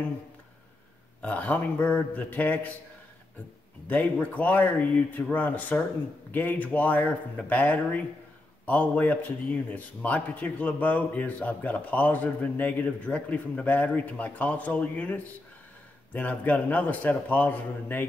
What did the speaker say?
Humminbird, the Tex, they require you to run a certain gauge wire from the battery all the way up to the units. My particular boat is I've got a positive and negative directly from the battery to my console units. Then I've got another set of positive and negative.